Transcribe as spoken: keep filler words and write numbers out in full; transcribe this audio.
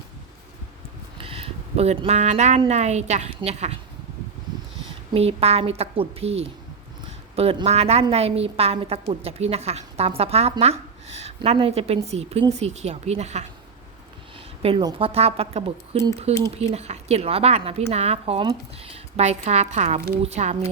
เปิดมาด้านในจ้ะเนี่ยค่ะ มีปลา มีตะกรุดพี่ เปิดมาด้านในมีปลา มีตะกรุดจ้ะพี่นะคะ ตามสภาพนะ ด้านในจะเป็นสีพึ่งสีเขียวพี่นะคะ เป็นหลวงพ่อทาบวัดกระบอกขึ้นพึ่งพี่นะคะเจ็ดร้อยบาทนะพี่นะ พร้อมใบคาถาบูชาเมีย